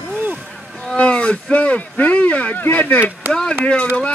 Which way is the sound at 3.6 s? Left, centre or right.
Left.